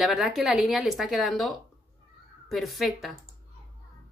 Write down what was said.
La verdad que la línea le está quedando perfecta.